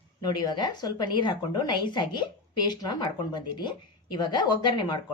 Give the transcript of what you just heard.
ನೋಡಿ, ಇವಾಗ ಸ್ವಲ್ಪ ನೀರು ಹಾಕೊಂಡು ನೈಸಾಗಿ ಪೇಸ್ಟ್ನ ಮಾಡ್ಕೊಂಡು ಬಂದೀನಿ. ಇವಾಗ ಒಗ್ಗರಣೆ ಮಾಡ್ಕೊಳ್ಳೋಣ.